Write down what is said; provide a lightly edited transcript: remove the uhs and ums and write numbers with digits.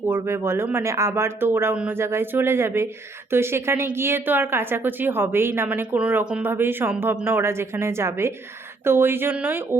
করবে বলো, মানে আবার তো ওরা অন্য জায়গায় চলে যাবে, তো সেখানে গিয়ে তো আর কাচাকুচি হবেই না, মানে কোনো রকমভাবেই সম্ভব না ওরা যেখানে যাবে। তো ওই জন্যই।